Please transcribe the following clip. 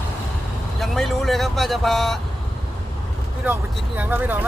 ยังไม่รู้เลยครับว่าจะพา พี่น้องไปกินอย่างนะพี่น้องนะ